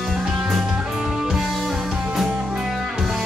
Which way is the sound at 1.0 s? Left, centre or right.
Centre.